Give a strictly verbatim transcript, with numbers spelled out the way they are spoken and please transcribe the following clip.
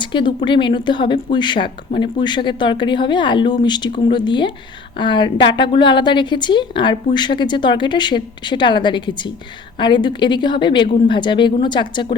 আজকে দুপুরে মেনুতে হবে পুঁই শাক, মানে পুঁই শাকের তরকারি হবে আলু মিষ্টি কুমড়ো দিয়ে। আর ডাটাগুলো আলাদা রেখেছি, আর পুঁই শাকের যে তরকারিটা সেটা আলাদা রেখেছি। আর এদিকে হবে বেগুন ভাজা, বেগুনও চাকচাক করে।